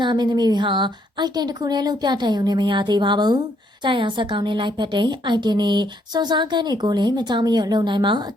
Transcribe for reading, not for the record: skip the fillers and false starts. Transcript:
မင်းသမီးတွေဟာအိုက်တင်တစ်ခုတည်းလုပ်ပြတတ်ရုံနဲ့မရသေးပါဘူး။ကြာရဆက်ကောင်နဲ့လိုက်ဖက်တဲ့အိုက်တင်နဲ့စွန်စားကန်းတွေကိုလည်းမကြောက်မရွံ့လုပ်နိုင်မှ။